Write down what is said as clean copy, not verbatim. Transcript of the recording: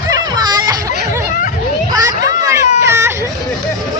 Bathroom পরিষ্কার।